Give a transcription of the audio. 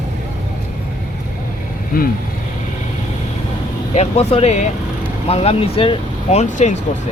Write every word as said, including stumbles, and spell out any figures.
হুম এক বছরে মানলাম নিচের ফন্ট চেঞ্জ করছে।